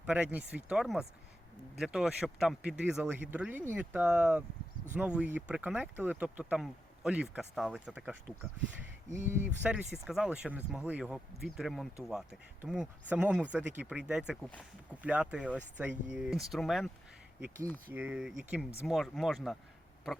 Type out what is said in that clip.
Передній свій тормоз для того, щоб там підрізали гідролінію та знову її приконектили, тобто там олівка ставиться, така штука. І в сервісі сказали, що не змогли його відремонтувати. Тому самому все-таки прийдеться купляти ось цей інструмент, яким можна.